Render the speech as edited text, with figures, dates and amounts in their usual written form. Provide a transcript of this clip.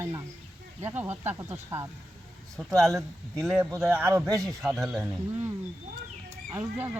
না, দেখো ভর্তা কত স্বাদ। ছোট আলু দিলে বোধহয় আরো বেশি স্বাদ হলো। আলু।